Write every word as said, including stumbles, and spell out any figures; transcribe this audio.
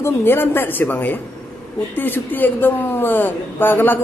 ᱧᱮᱞᱟᱢ ᱛᱟᱦᱮᱸᱫ ᱥᱮ ᱵᱟᱝ ᱭᱟ? ᱩᱛᱤ ᱥᱩᱛᱤ ᱮᱠᱫᱚᱢ ᱯᱟᱜᱽᱞᱟ।